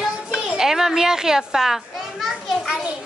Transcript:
אמה, מי הכי יפה? אני.